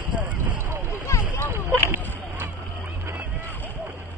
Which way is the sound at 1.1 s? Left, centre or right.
Left.